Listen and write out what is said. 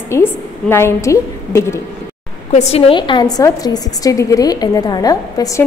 Is 90 degree. Question A answer 360 degree എന്നതാണ്. Question